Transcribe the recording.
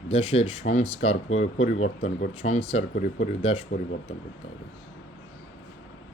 দেশের সংস্কার পরিবর্তন, সংস্কার করে দেশ পরিবর্তন করতে হবে।